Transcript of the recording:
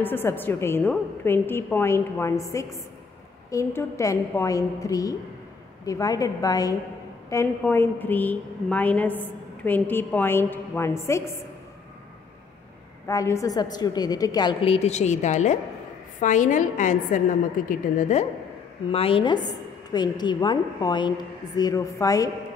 Substitute ചെയ്യുന്നു. 20.16 into 10.3 divided by 10.3 minus 20.16. Values substitute ചെയ്തിട്ട് calculate ചെയ്താൽ ഫൈനൽ ആൻസർ നമുക്ക് കിട്ടുന്നത് -21.05.